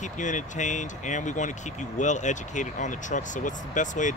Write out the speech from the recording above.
Keep you entertained, and we want to keep you well educated on the truck. So what's the best way of